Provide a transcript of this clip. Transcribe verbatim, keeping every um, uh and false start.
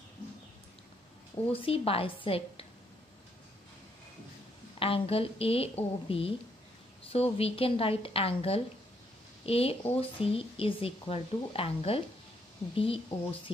O C bisect angle A O B, so we can write angle A O C is equal to angle B O C.